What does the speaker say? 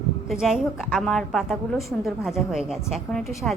তো যাই হোক, আমার পাতাগুলো সুন্দর ভাজা হয়ে গেছে। এখন একটু।